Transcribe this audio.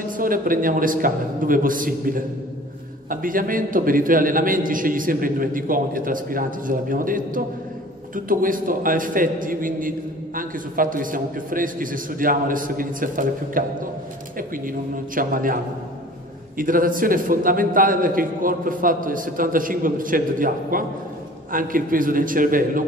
Ascensore prendiamo le scale dove possibile. Abbigliamento per i tuoi allenamenti, scegli sempre indumenti comodi e traspiranti, già l'abbiamo detto. Tutto questo ha effetti quindi anche sul fatto che siamo più freschi se sudiamo adesso che inizia a fare più caldo e quindi non ci ammaliamo. Idratazione è fondamentale perché il corpo è fatto del 75% di acqua, anche il peso del cervello.